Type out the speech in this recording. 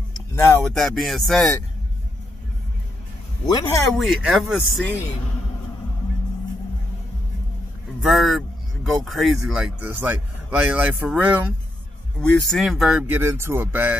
Now, with that being said, when have we ever seen Verb go crazy like this? Like for real, we've seen Verb get into a bag.